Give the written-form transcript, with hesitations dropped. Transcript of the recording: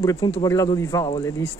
Appunto parlato di favole, di